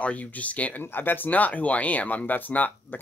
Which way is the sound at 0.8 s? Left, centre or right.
Left.